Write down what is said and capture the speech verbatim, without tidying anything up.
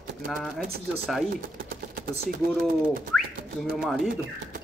Na, antes de eu sair, eu seguro o meu marido.